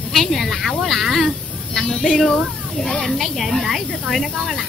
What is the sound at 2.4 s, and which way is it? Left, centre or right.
Speech, centre.